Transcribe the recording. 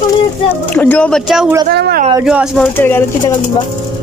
जो बच्चा उड़ा था ना हमारा, जो आसमान में चढ़ गया था चीता का दुम्बा।